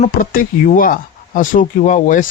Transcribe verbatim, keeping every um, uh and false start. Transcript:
प्रत्येक युवा असो किंवा वयस्कर.